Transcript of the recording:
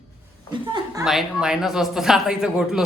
Minus असतं तर आता इथं गोठलो.